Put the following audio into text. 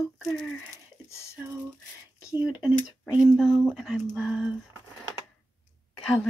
Choker. It's so cute and it's rainbow and I love color.